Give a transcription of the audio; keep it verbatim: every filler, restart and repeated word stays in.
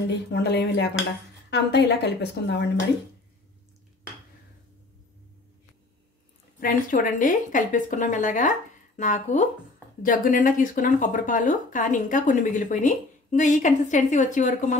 ఉండలేమీ లేకుండా అంతా ఇలా కలిపేసుకుందామండి. మరి ఫ్రెండ్స్ చూడండి, కలిపేసుకున్నాం ఎలాగా. నాకు జగ్గు నిండా తీసుకున్నాను కొబ్బరి పాలు, కానీ ఇంకా కొన్ని మిగిలిపోయినాయి. ఇంకా ఈ కన్సిస్టెన్సీ వచ్చే వరకు మనం